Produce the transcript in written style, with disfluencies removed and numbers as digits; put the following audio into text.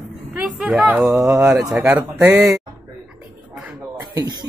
Ya Allah, arek Jakarta.